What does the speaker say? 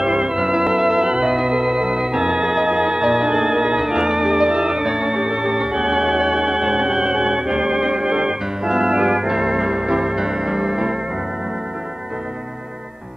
(no speech)